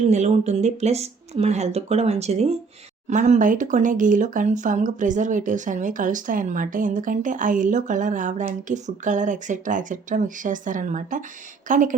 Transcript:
నిల్వ ఉంటుంది. ప్లస్ మన హెల్త్కి కూడా మంచిది. మనం బయట కొనే గీలో కన్ఫామ్గా ప్రిజర్వేటివ్స్ అనేవి కలుస్తాయన్నమాట. ఎందుకంటే ఆ ఎల్లో కలర్ రావడానికి food colour etcetera etcetera mix చేస్తారనమాట. కానీ ఇక్కడ.